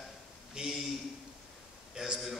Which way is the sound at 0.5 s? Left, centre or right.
Centre.